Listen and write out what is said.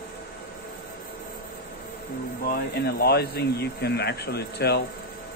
So by analyzing, you can actually tell